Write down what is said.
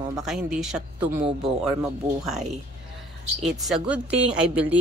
Baka hindi siya tumubo or mabuhay. It's a good thing, I believe.